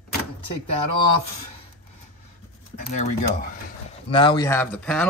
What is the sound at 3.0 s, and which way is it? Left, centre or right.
Speech, left.